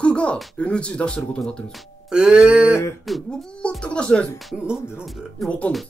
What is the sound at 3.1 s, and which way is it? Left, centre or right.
Speech, centre.